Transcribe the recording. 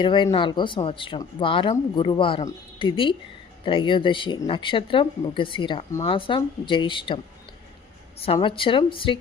24వ సంవత్సరం. వారం గురువారం, తిథి త్రయోదశి, నక్షత్రం మృగశిర, మాసం జ్యేష్టం, సంవత్సరం శ్రీ.